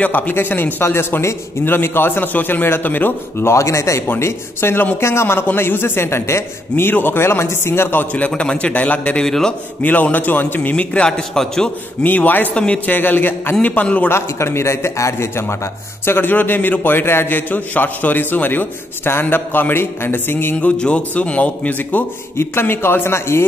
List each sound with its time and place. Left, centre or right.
0.0 s a man's voice: left
3.4 s speech: left
4.2 s a man's voice: left
6.9 s a man's voice: left
8.3 s a man's voice: centre
9.2 s a man's voice: centre
9.8 s a man's voice: left; by 11.7 s centre
12.0 s a man's voice: left
12.5 s a man's voice: centre
12.9 s a man's voice: left
14.1 s a man's voice: left
16.1 s a man's voice: left
20.5 s a man's voice: centre
22.4 s a man's voice: left